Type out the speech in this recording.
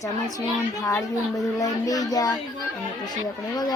ચમચીયું, થાળીયું બધું લઈને બેસી ગયા અને પછી આપણે વગાડ.